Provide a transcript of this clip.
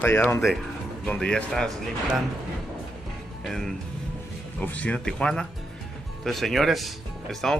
Allá donde ya está Slim Plan en oficina Tijuana. Entonces, señores, estamos.